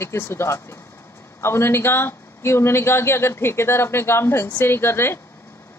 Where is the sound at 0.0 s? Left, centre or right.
Left.